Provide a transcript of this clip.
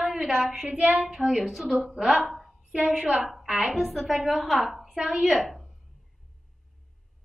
遇的时间乘以速度和，先设 x 分钟后相遇。